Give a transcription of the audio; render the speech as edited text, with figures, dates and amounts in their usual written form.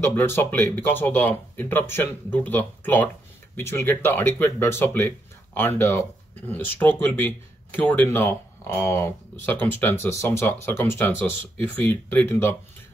The blood supply, because of the interruption due to the clot, which will get the adequate blood supply, and stroke will be cured in circumstances, some circumstances, if we treat in the